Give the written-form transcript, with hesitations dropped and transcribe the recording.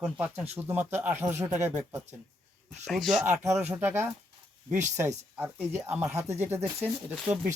এখন পাচ্ছেন শুধুমাত্র 1800 টাকায় ব্যাগ পাচ্ছেন, শুধু 1800 টাকা, 20 সাইজ। আর এই যে আমার হাতে যেটা দেখছেন এটা 24।